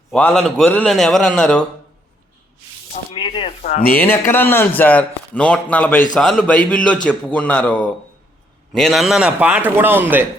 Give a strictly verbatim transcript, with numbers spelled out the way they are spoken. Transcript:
వాళ్ళను గొర్రెలని ఎవరన్నారు? మీరే సార్. నేను ఎక్కడన్నాను సార్? నూట నలభై సార్లు బైబిల్లో చెప్పుకున్నారు. నేనన్నా, నా పాట కూడా ఉంది.